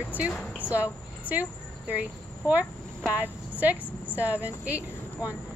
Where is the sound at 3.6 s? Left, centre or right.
Centre.